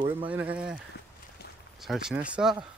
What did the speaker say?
오랜만이네. 잘 지냈어?